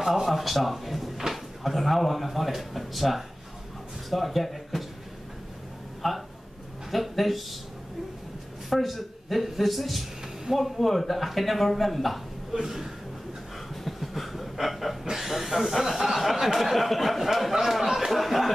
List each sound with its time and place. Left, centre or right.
0.0 s speech: centre
0.3 s speech: centre
6.0 s speech: centre
8.6 s speech: centre
12.6 s speech: centre
13.8 s a sound: centre
15.1 s speech: centre